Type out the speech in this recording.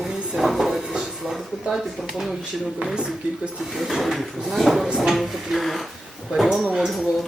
Комісія складається з числа депутатів. Пропоную лічильну комісію в кількості трьох чоловік. Кузьменко Руслану Петрівну, Фаріону Ольгу.